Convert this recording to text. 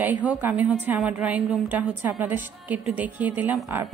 যাই হোক, আমি হচ্ছে আমার ড্রয়িং রুমটা হচ্ছে আপনাদেরকে একটু দেখিয়ে দিলাম। আর